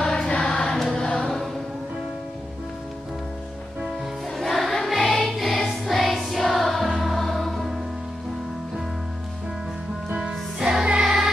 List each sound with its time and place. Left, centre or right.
0.0 s music: centre
0.7 s choir: centre
1.0 s choir: centre
4.4 s music: centre
10.1 s music: centre
10.9 s choir: centre